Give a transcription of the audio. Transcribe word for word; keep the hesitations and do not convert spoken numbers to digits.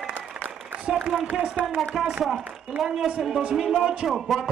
Soplan Gesta en la casa, el año es el dos mil ocho.